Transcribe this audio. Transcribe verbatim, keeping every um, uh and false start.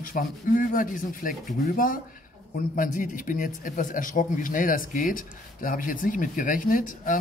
Schwamm über diesen Fleck drüber. Und man sieht, ich bin jetzt etwas erschrocken, wie schnell das geht. Da habe ich jetzt nicht mit gerechnet.